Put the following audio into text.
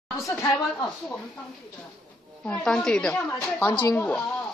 不是台湾哦，是我们当地的。嗯，当地的黄金果。